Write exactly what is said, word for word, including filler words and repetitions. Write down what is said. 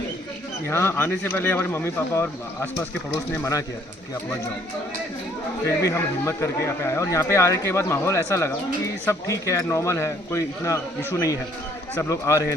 यहाँ आने से पहले हमारे मम्मी पापा और आसपास के पड़ोस ने मना किया था कि आप मत जाओ, फिर भी हम हिम्मत करके यहाँ पे आए और यहाँ पे आने के बाद माहौल ऐसा लगा कि सब ठीक है, नॉर्मल है, कोई इतना इशू नहीं है, सब लोग आ रहे हैं।